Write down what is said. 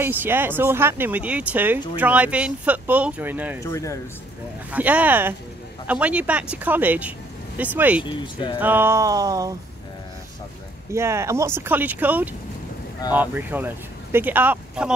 Yeah, it's all happening with you two. Joy driving, knows. Football. Joy knows. Joy knows. Yeah. And when you're back to college? This week? Tuesday. Oh. Yeah, Saturday. Yeah, and what's the college called? Hartpury College. Big it up. Come